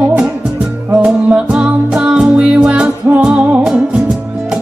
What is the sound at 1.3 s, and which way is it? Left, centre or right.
Music, centre.